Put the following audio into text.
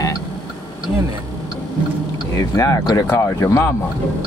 In it. If not, I could have called your mama.